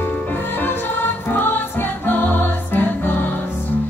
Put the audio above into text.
Little John Frost, get lost, get lost.